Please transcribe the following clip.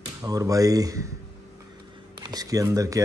और भाई इसके अंदर क्या।